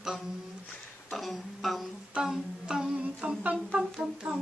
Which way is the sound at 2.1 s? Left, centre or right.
Centre.